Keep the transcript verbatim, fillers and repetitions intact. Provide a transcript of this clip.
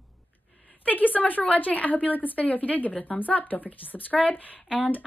Thank you so much for watching. I hope you liked this video. If you did, give it a thumbs up. Don't forget to subscribe, and